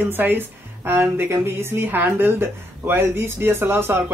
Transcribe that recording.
In size and they can be easily handled, while these DSLRs are